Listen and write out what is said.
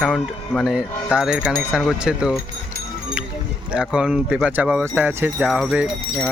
Sound মানে তারের connection করছে। তো এখন পেপার চাপা অবস্থায় আছে, যা হবে।